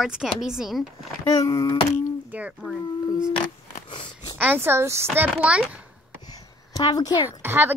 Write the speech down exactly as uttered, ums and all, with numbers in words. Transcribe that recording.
Parts can't be seen. Um, Garrett Morgan, please. And so step one, Have a character. Have a